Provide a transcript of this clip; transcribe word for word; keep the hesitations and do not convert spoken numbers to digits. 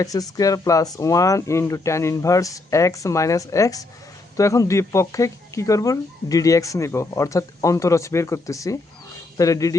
X square plus one into tan inverse x minus x। তো এখন দুই পক্ষে কী করব? ডিডি এক্স নিব, অর্থাৎ অন্তরজ বের করতেছি। তাহলে ডিডি।